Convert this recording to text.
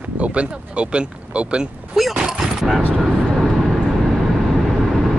Open, open, open. Master.